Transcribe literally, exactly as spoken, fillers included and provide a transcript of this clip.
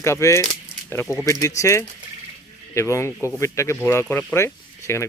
কাপে তারা কোকোপিট দিচ্ছে এবং কোকোপিটটাকে ভরা করার পরে সেখানে।